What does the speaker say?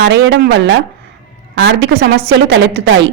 పారేయడం వల్ల ఆర్థిక సమస్యలు తలెత్తుతాయి.